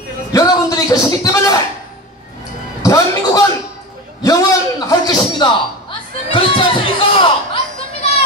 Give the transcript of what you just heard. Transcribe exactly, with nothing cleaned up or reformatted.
여러분들이 계시기 때문에 대한민국은 영원할 것입니다. 맞습니다. 그렇지 않습니까? 맞습니다.